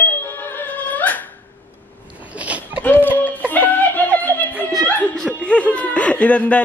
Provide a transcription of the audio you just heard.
ഇതെന്താ?